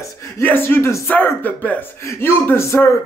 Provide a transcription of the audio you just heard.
Yes, you deserve the best. You deserve